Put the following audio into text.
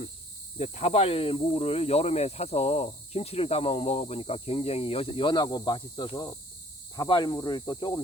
이제 다발무를 여름에 사서 김치를 담아 먹어보니까 굉장히 연하고 맛있어서 다발무를 또 조금.